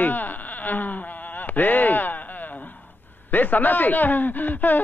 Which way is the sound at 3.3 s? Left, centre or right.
Left.